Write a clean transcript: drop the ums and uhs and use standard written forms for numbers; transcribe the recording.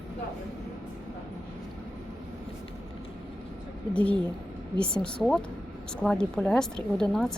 2800 в складі поліестер і 11.